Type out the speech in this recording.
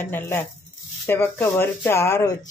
நல்லா செவக்க வறுத்து ஆற வச்சு.